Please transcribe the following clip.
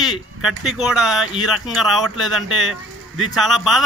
కట్టి కూడా ఈ రకంగా రావట్లేదంటే ఇది చాలా బాధ.